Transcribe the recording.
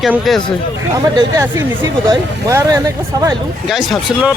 কেনেকে আছে। আমাৰ দেউতাই আছে নিচি বোধহয়, মই আৰু এনেকৈ চাব আহিলো। গাইজ, ভাবছিলো।